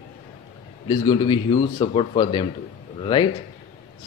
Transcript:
It is going to be huge support for them too, right?